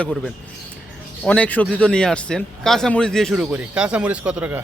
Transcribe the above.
করবেন। অনেক সবজি তো নিয়ে আসছেন, কাঁচামরিচ দিয়ে শুরু করি। কাঁচামরিচ কত টাকা?